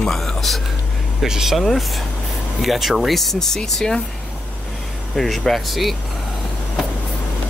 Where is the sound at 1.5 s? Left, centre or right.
Centre.